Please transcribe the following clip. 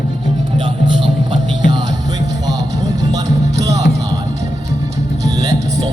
ดังคำปฏิญาณด้วยความมุ่งมั่นกล้าหาญ และสม